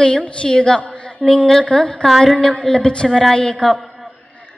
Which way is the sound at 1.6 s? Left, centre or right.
Left.